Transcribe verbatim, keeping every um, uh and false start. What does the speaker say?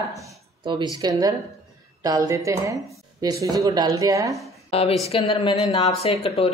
तो अब इसके अंदर डाल देते हैं। ये सूजी को डाल दिया है। अब इसके अंदर मैंने नाप से एक कटोरी।